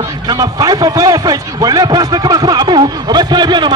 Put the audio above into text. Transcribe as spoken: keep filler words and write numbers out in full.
Number five for Fire French. Wɔlɛ pass no kama kama Abu ɔbɛtuma bi number.